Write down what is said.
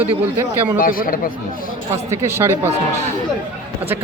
যদি বলতেন কেমন হতে পারে? 5.5 মাস। 5 থেকে 5.5 মাস। আচ্ছা।